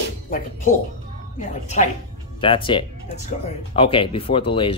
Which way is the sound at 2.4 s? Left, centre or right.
Centre.